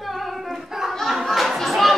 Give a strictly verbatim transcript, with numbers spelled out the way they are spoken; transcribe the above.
Ce soir,